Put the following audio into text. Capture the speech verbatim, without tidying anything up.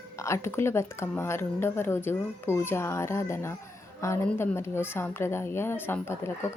అటుకుల బతుకమ్మ రెండవ రోజు పూజ, ఆరాధన, ఆనందం మరియు సాంప్రదాయ సంపదలకు.